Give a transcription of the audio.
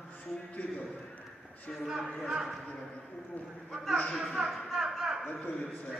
Султыгов, Северо-Кавказский федеральный округ, Ингушетия. Готовится.